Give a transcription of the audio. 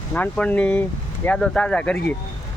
નાનપણની યાદો તાજા કરીએ.